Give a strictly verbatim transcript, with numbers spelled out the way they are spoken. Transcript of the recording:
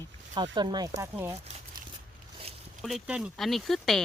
เอาต้นไม้คักเนี้ย เลยต้น อันนี้คือแต